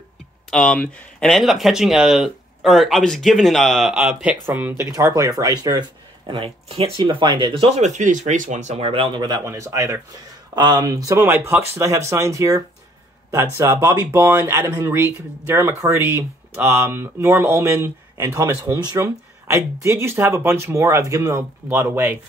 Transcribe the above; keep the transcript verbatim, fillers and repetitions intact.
Um, and I ended up catching a, or I was given an, uh, a pick from the guitar player for Iced Earth, and I can't seem to find it. There's also a Three Days Grace one somewhere, but I don't know where that one is either. Um, some of my pucks that I have signed here, that's uh, Bobby Baun, Adam Henrique, Darren McCarty, um, Norm Ullman, and Thomas Holmstrom. I did used to have a bunch more. I've given a lot away.